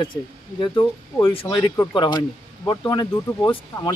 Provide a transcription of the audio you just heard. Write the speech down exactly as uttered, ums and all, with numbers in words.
যেহেতু ওই সময় রিক্রুট করা হয়নি। বর্তমানে দুটো পোস্ট আমার।